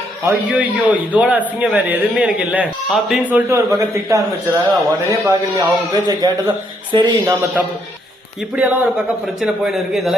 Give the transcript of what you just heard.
ஐயோ இதோட அசிங்கம் வேற எதுவுமே எனக்கு இல்ல அப்படின்னு சொல்லிட்டு ஒரு பக்கம் திட்ட ஆரம்பிச்சிடறாங்க. உடனே பாக்கணுமே அவங்க பேச்சை கேட்டதும் சரி நாம தப்பு, இப்படியெல்லாம் ஒரு பக்கம் பிரச்சனை போயின்னு இருக்கு. இதெல்லாம்.